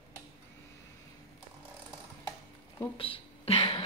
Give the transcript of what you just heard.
Ups.